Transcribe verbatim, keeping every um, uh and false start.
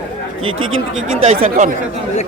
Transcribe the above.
কি কি কিনতে কি কিনতে আইছেন কোন?